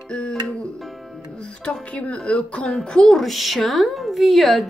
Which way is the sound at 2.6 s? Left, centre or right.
Centre.